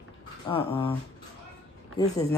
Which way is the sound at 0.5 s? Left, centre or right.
Centre.